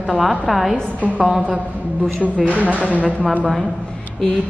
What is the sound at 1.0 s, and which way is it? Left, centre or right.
Speech, right.